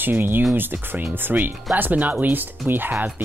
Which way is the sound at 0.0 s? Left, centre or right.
Right.